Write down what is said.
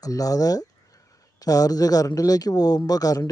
അല്ലാതെ ചാർജ് കറണ്ടിലേക്ക് പോകുമ്പോൾ കറണ്ട്.